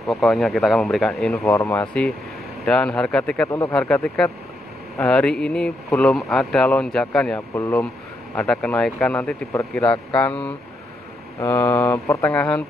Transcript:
Pokoknya kita akan memberikan informasi dan harga tiket. Untuk harga tiket hari ini belum ada lonjakan ya, belum ada kenaikan. Nanti diperkirakan pertengahan